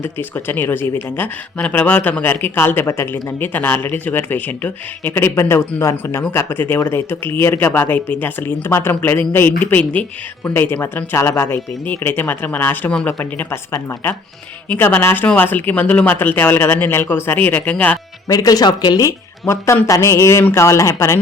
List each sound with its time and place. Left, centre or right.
0.0 s speech: left
18.3 s speech: left
19.0 s speech: left